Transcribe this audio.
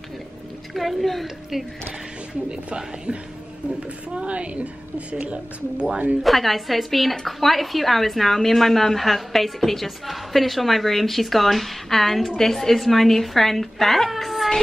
I know, darling. We'll be fine. We'll be fine. This looks wonderful. Hi guys, so it's been quite a few hours now. Me and my mum have basically just finished all my room. She's gone, and this is my new friend Bex.